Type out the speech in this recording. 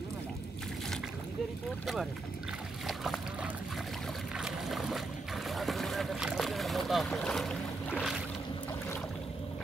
নিজেরই করতে পারে।